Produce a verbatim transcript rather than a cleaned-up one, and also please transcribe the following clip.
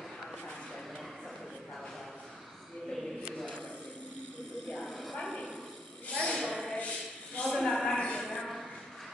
Contact and then something with Calabasas. Yeah. Very well. More than that magazine now.